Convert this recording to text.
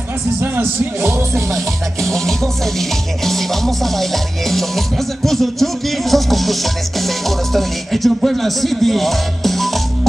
Vas a estar así. Seguro se imagina que conmigo se dirige. Si vamos a bailar y hecho mis Ya se puso Chucky. Sus conclusiones que seguro estoy ligado. Hecho en Puebla City.